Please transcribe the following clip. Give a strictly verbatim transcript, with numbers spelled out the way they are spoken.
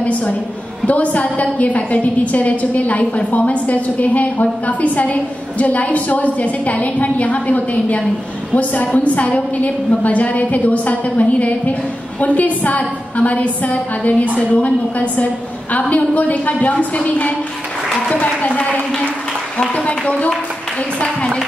में सॉरी दो साल तक ये फैकल्टी टीचर रह चुके हैं, लाइव परफॉर्मेंस कर चुके हैं और काफ़ी सारे जो लाइव शोज जैसे टैलेंट हंट यहाँ पे होते हैं इंडिया में, वो सा, उन सारों के लिए बजा रहे थे, दो साल तक वहीं रहे थे। उनके साथ हमारे सर आदरणीय सर रोहन मोकल सर, आपने उनको देखा ड्रम्स पे भी हैं, ऑक्टोपैड बजा रहे हैं, ऑक्टोपैड दो दो एक साथ हैंडल।